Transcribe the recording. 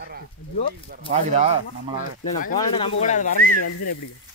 பாக்குதா நம்மள? இல்லை, நான் போனா நம்ம கூட அது வரேன்னு சொல்லி வந்துச்சுன்னா எப்படி?